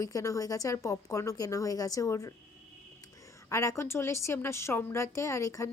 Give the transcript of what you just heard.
কেনা হয়ে গেছে আর পপকর্নও কেনা হয়ে গেছে ওর। আর এখন চলে এসেছি আমরা সম্রাটে। আর এখানে।